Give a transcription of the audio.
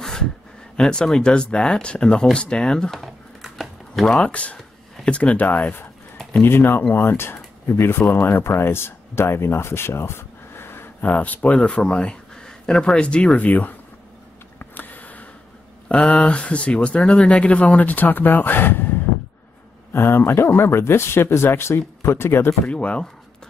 And it suddenly does that, and the whole stand rocks, it's going to dive. And you do not want your beautiful little Enterprise diving off the shelf. Spoiler for my Enterprise D review. Let's see, was there another negative I wanted to talk about? I don't remember. This ship is actually put together pretty well.